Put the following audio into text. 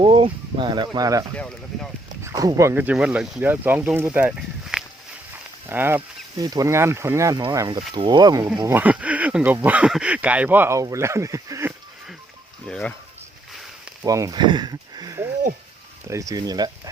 มาแล้วมาแล้ว แล้วพี่น้อง คู่บังก็จะหมดเลยเหลือสองตุงตัวใจ ครับนี่ผลงานของมันก็ตัวมันก็บ่ไก่พ่อเอาหมดแล้วนี่ เดี๋ยว วัง โอ้ ใจซื้อนี่แหละ